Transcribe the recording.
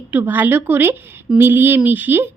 একটু ভালো করে মিলিয়ে মিশিয়ে।